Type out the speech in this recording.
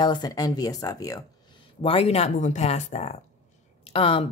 Jealous and envious of you. Why are you not moving past that?